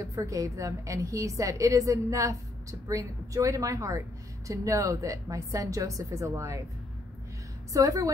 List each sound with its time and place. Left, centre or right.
0.0 s a woman's voice: right
7.7 s a woman's voice: right